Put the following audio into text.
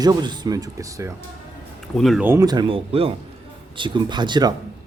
드셔보셨으면 좋겠어요. 오늘 너무 잘 먹었고요. 지금 바지락.